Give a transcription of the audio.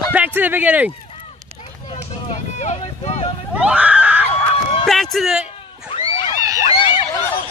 Back to the beginning. Back to the.